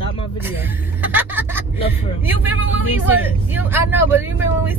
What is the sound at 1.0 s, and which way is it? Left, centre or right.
Speech, centre.